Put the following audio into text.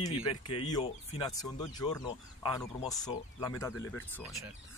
Perché io fino al secondo giorno hanno promosso la metà delle persone. Certo.